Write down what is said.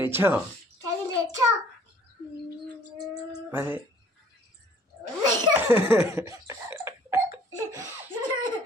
છો. પછી.